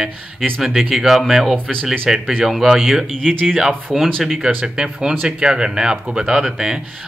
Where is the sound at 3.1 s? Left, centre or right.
Centre.